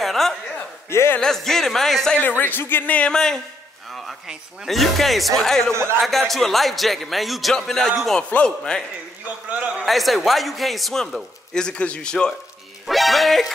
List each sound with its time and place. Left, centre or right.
0.0 s a sound: centre
0.8 s speech: left
1.2 s speech: centre
2.1 s speech: left
3.0 s speech: centre
5.7 s a man's voice: right
5.9 s speech: centre
8.2 s speech: centre
9.8 s speech: centre
11.5 s speech: centre